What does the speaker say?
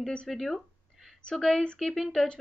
This video. So guys, keep in touch.